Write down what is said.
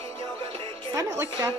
Sounded like that.